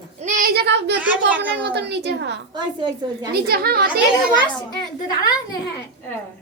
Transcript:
নে, এই জায়গা তুই পবনের মতন নিচে হ। ওইসে ওইসে ওইসে। নিচে হ্যাঁ, অতএব বস, দাঁড়া নে, হ্যাঁ। হ্যাঁ।